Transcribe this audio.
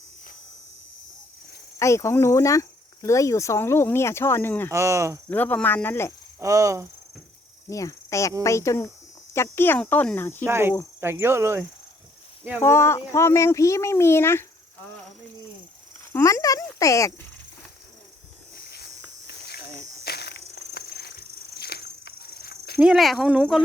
ไอของหนูนะเหลืออยู่สองลูกเนี่ย ช่อหนึ่งอะ เออ เหลือประมาณนั้นแหละ เออ เนี่ย แตกไปจนจะเกลี้ยงต้นนะคิด ใช่ ดู แต่เยอะเลย เนี่ย พอแมงพีไม่มีนะ เออไม่มี มันดันแตก นี่แหละของหนูก็